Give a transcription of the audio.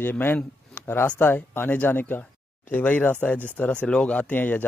ये मेन रास्ता है आने जाने का, ये वही रास्ता है जिस तरह से लोग आते हैं या।